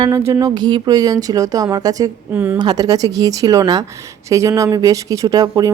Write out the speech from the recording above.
বানানোর জন্য ঘি প্রয়োজন ছিল, তো আমার কাছে হাতের কাছে ঘি ছিল না, সেই জন্য আমি বেশ কিছুটা পরিমাণ।